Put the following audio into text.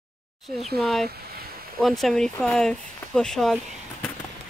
This is my 175 bush hog.